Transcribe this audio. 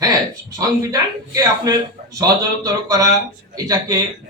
হ্যাঁ, সংবিধানকে আপনার সহজতর করা, এটাকে।